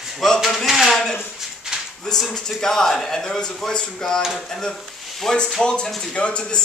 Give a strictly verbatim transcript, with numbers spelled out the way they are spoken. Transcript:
Well, the man listened to God, and there was a voice from God, and the voice told him to go to the